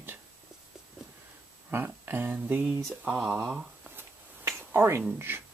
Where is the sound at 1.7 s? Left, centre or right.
Right.